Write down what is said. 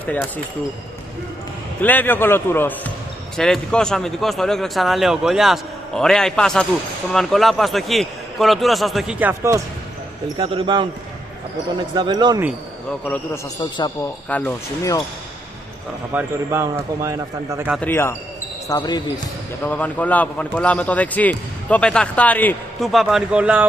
Δεύτερη assist του. Κλέβει ο Κολοτούρος. Εξαιρετικός αμυντικός, το λέω και το ξαναλέω. Γκολιάς, ωραία η πάσα του στον Παπανικολάου που αστοχεί. Κολοτούρος αστοχεί και αυτός. Τελικά το rebound από τον Εξδαβελώνη. Εδώ ο Κολοτούρος αστόχησε από καλό σημείο. Τώρα θα πάρει το rebound ακόμα ένα, φτάνει τα 13. Σταυρίδης για τον Παπανικολάου. Παπανικολάου με το δεξί. Το πεταχτάρι του Παπανικολάου.